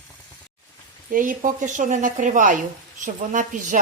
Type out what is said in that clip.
Я її поки що не накриваю, щоб вона піджарила.